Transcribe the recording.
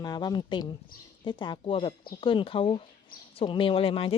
มาว่ามันเต็มยายจ๋ากลัวแบบ Google เขา ส่งเมลอะไรมา